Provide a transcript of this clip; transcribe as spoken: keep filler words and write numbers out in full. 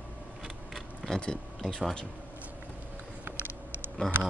That's it. Thanks for watching. Uh-huh.